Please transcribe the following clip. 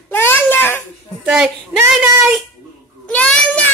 Say night-night.